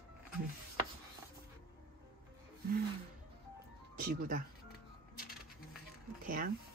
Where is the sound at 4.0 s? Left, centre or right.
Right.